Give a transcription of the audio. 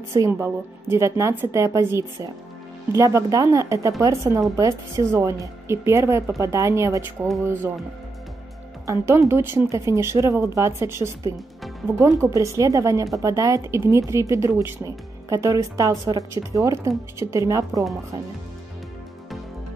Цимбалу, 19-я позиция. Для Богдана это personal best в сезоне и первое попадание в очковую зону. Антон Дудченко финишировал 26-м. В гонку преследования попадает и Дмитрий Пидручный, который стал 44-м с четырьмя промахами.